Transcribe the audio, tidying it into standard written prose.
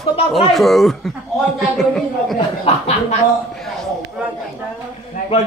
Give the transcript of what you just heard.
Old crow.